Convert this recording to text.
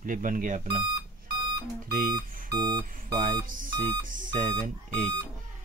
बन गया अपना 3 4 5 6 7 8।